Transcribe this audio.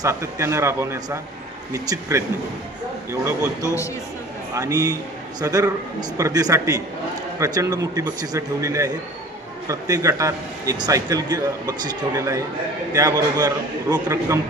सातत्यानं राबवण्याचा निश्चित प्रयत्न करू, एवढं बोलतो. आणि सदर स्पर्धेसाठी प्रचंड मोठी बक्षिसं ठेवलेली आहेत. प्रत्येक गटात एक सायकल बक्षीस ठेवलेलं आहे, त्याबरोबर रोख रक्कम.